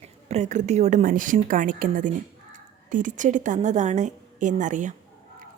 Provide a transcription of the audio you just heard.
പ്രകൃതിയോട് മനുഷ്യൻ കാണിക്കുന്നതിന് തിരിച്ചടി തന്നതാണ് എന്നറിയാം.